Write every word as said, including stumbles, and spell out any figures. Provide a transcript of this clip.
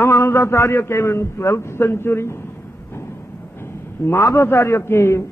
Ramanujacharya came in twelfth century. Madhvacharya came.